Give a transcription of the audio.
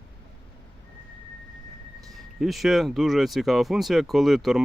І ще дуже цікава функція, коли